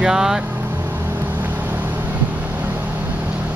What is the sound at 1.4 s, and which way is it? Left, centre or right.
Vehicle, right.